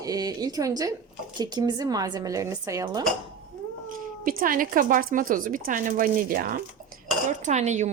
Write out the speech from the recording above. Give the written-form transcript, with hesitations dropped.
İlk önce kekimizin malzemelerini sayalım. Bir tane kabartma tozu, bir tane vanilya, 4 tane yumurta.